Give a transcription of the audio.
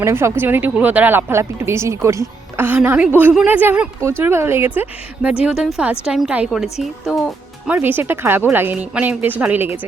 মানে আমি সব কিছুর মধ্যে একটু হুড়োতাড়া লাফালাফি একটু বেশিই করি। না, আমি বলবো না যে আমার প্রচুর ভালো লেগেছে, বাট যেহেতু আমি first time try করেছি তো আমার বেশি একটা খারাপও লাগেনি, মানে বেশ ভালোই লেগেছে।